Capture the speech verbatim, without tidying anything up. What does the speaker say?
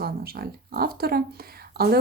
На жаль, автора. Але